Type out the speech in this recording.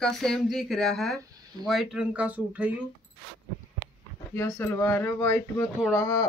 का सेम दिख रहा है, व्हाइट रंग का सूट है यू। या सलवार है व्हाइट में, थोड़ा